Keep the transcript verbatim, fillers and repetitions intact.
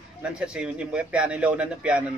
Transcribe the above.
นั่นเสร็จสิยิมเปียในโลนั้นเปียนั้น。